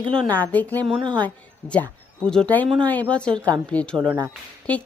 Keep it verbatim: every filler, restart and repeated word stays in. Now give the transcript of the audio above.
এগুলো না দেখলে মনে হয় যা পুজোটাই মনে হয় এবছর কমপ্লিট হলো না। ঠিক।